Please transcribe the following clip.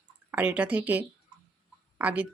আর এটা থেকে আগে।